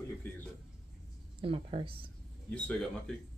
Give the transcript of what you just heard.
Where your keys at? In my purse. You still got my key?